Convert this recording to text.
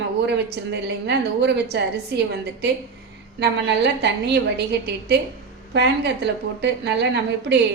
ஊற வச்சுருந்தோம் இல்லைங்களா, அந்த ஊற வச்ச அரிசியை வந்துட்டு நம்ம நல்லா தண்ணியை வடிகட்டிட்டு பேன்கத்தில் போட்டு நல்லா நம்ம எப்படி